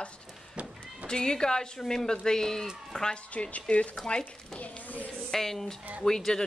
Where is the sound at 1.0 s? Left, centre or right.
Centre.